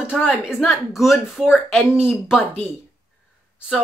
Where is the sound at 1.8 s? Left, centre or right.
Centre.